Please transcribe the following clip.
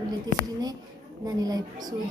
त्यसरी नै नानीलाई।